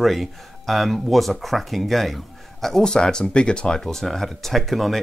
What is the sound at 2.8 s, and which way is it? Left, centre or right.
Speech, centre.